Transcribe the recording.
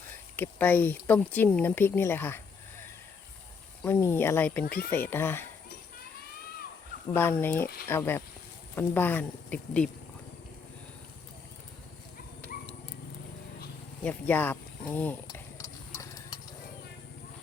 เก็บไปต้มจิ้มน้ำพริกนี่แหละค่ะ ไม่มีอะไรเป็นพิเศษนะคะ บ้านนี้เอาแบบบ้านๆดิบๆหยาบๆนี่